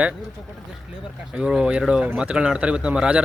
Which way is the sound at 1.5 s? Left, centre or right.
Centre.